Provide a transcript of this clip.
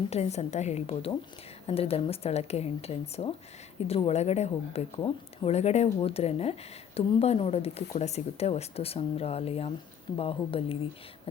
Entrance ಅಂತ ಹೇಳ್ಬೋದು. ಅಂದರೆ ಧರ್ಮಸ್ಥಳಕ್ಕೆ ಎಂಟ್ರೆನ್ಸು. ಇದ್ರ ಒಳಗಡೆ ಹೋಗಬೇಕು. ಒಳಗಡೆ ಹೋದ್ರೇ ತುಂಬ ನೋಡೋದಕ್ಕೆ ಕೂಡ ಸಿಗುತ್ತೆ. ವಸ್ತು ಸಂಗ್ರಹಾಲಯ, ಬಾಹುಬಲಿ.